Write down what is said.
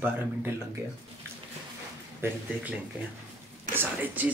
12 minute लग गया। पहले देख लेंगे सारे चीज़।